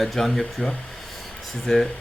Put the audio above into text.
Can yakıyor. Size.